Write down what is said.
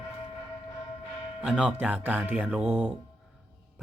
นอกจากการเรียนรู้